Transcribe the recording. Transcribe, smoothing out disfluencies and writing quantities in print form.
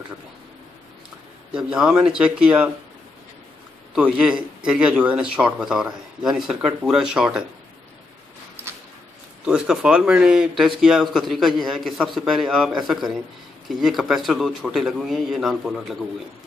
पे। जब यहाँ मैंने चेक किया तो ये एरिया जो है ना शॉर्ट बता रहा है, यानी सर्किट पूरा शॉर्ट है। तो इसका फॉल्ट मैंने टेस्ट किया, उसका तरीका ये है कि सबसे पहले आप ऐसा करें कि ये कैपेसिटर दो छोटे लगे हुए हैं, ये नॉन पोलर लगे हुए हैं।